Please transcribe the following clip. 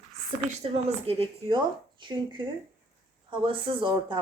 Sıkıştırmamız gerekiyor. Çünkü havasız ortam.